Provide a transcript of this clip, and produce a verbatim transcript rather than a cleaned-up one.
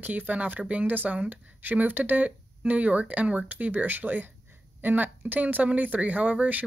O'Keeffe, and after being disowned, she moved to New York and worked feverishly. In nineteen seventy-three, however, she